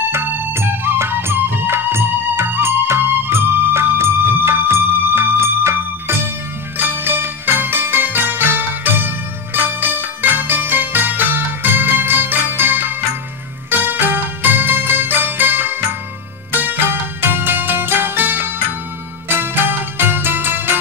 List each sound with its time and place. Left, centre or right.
0.1 s music: right